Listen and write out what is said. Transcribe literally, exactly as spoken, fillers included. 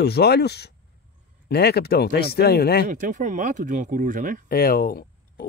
Os olhos, né, capitão? Tá estranho, Ah, tem, né? Tem, tem o formato de uma coruja, né? É, o,